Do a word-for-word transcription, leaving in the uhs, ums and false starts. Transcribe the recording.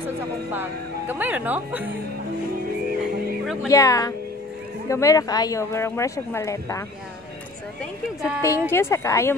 Sa akong bag. Gamay ra, no? Yeah. Gamay ra kaayo, pero mura siyang maleta. Yeah. So thank you guys. So thank you sa kaayo.